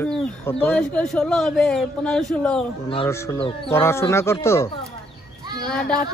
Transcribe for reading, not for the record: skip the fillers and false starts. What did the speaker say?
কত? বয়স 16 হবে, 15-16। 15-16। পড়াশোনা করতো? হ্যাঁ, ডাক।